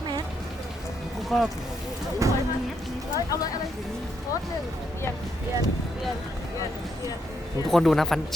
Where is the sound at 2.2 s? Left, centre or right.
Right.